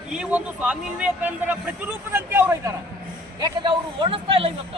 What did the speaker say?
ಈ ಒಂದು ಸ್ವಾಮಿ ವಿವೇಕಾನಂದರ ಪ್ರತಿರೂಪದಂತೆ ಅವರು ಇದ್ದಾರೆ. ಯಾಕಂದ್ರೆ ಅವರು ವರ್ಣಿಸ್ತಾ ಇಲ್ಲ ಇವತ್ತು.